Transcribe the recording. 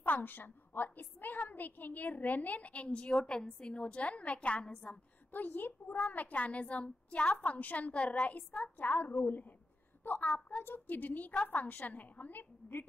Function, और इसमें हम देखेंगे rennin angiotensinogen mechanism. तो ये पूरा मैकेनिज्म क्या फंक्शन कर रहा है, इसका क्या रोल है। तो आपका जो किडनी का फंक्शन है, हमने डिटेल